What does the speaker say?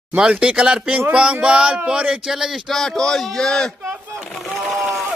Multi colour ping pong ball pouring challenge start. Oh ये।